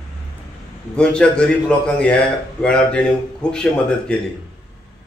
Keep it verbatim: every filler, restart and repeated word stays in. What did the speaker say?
गोंयच्या गरीब लोकांक ह्या वेळार तेणी खुबशे मदत केली.